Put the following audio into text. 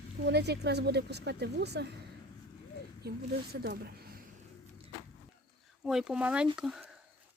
Полуниця якраз буде пускати вуса і буде все добре. Ой, помаленьку.